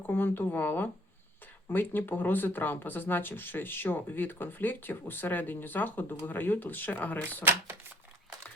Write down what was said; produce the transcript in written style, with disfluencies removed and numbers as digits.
Прокоментувала митні погрози Трампа, зазначивши, що від конфліктів усередині Заходу виграють лише агресори.